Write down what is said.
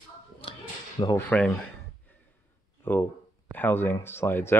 The whole frame, the whole housing slides